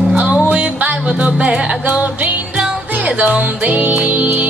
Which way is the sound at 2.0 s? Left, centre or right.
Right.